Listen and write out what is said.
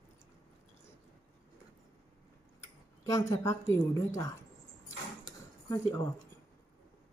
แกงใส่ผักติ้วด้วยจ้ะ มันสิออก